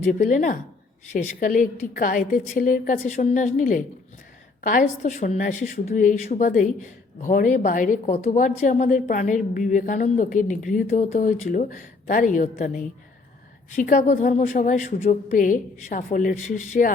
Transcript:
খুঁজে পেলে না, শেষকালে একটি কায়েতের ছেলের কাছে সন্ন্যাস নিলে। কায়স্থ সন্ন্যাসী শুধু এই সুবাদেই ঘরে বাইরে কতবার যে আমাদের প্রাণের বিবেকানন্দকে নিগৃহীত হতে হয়েছিল তার ইয়ত্তা নেই। শিকাগো ধর্মসভায় সুযোগ পেয়ে সাফল্যের শীর্ষে।